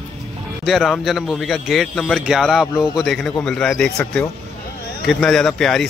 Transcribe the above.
अयोध्या राम जन्मभूमि का gate number 11 आप लोगों को देखने को मिल रहा है, देख सकते हो कितना ज़्यादा प्यारी।